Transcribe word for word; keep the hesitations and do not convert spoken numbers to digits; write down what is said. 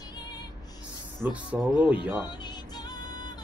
Looks so young.